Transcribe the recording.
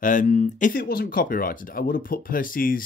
If it wasn't copyrighted, I would have put Percy's